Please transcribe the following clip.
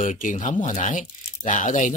Truyền thống hồi nãy là ở đây.